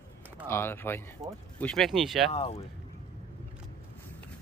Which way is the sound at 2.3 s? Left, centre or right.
Left.